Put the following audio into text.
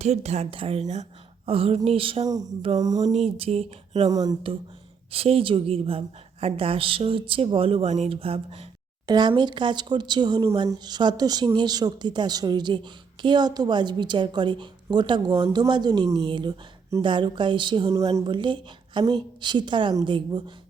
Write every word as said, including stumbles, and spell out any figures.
ধার ধারে না। অহর্নিশং ব্রহ্মণি যে রমন্ত, সেই যোগীর ভাব। আর দাস্য হচ্ছে বলবানের ভাব। রামের কাজ করছে হনুমান, শত সিংহের শক্তি তার শরীরে। কে অত বাজ বিচার করে? গোটা গন্ধমাদনী নিয়ে এলো। দ্বারকা এসে হনুমান বললে, আমি সীতারাম দেখব।